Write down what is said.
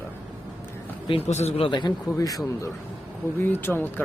Print প্রসেসগুলো দেখেন, খুবই সুন্দর, খুবই চমৎকার।